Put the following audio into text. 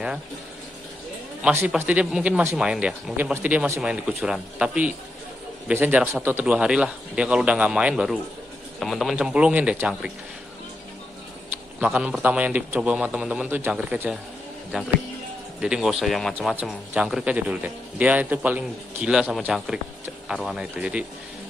Masih pasti dia mungkin masih main dia, mungkin pasti dia masih main di kucuran. Tapi biasanya jarak 1 atau 2 hari lah, dia kalau udah nggak main baru teman-teman cemplungin deh jangkrik. Makanan pertama yang dicoba sama teman-teman tuh jangkrik aja, jangkrik. Jadi nggak usah yang macem-macem, jangkrik aja dulu deh. Dia itu paling gila sama jangkrik arwana itu. Jadi